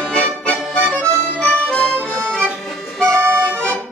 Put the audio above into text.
(no speech)